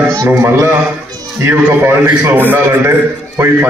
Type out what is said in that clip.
నువ్వు మళ్ళా ఈ యొక్క పాలిటిక్స్ లో ఉండాలంటే పోయి.